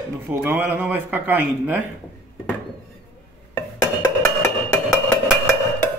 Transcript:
No fogão ela não vai ficar caindo, né?